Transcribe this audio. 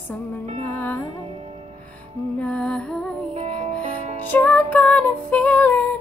Summer night, night, drunk on a feeling.